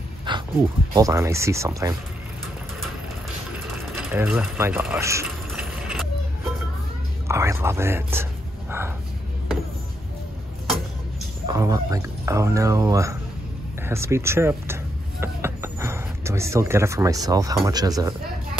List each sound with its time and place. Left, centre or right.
0.3 s dog: centre
0.9 s speech: centre
3.9 s mechanisms: centre
7.2 s a sound: centre
11.4 s speech: centre